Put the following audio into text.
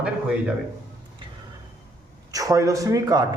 হয়ে যাবে। 6.8।